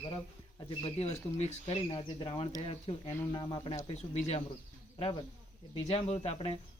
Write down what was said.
બરાબર. આ જે બધી વસ્તુ મિક્સ કરીને આ જે દ્રાવણ તૈયાર થયું એનું નામ આપણે આપીશું બીજામૃત, બરાબર. એ બીજામૃત આપણે.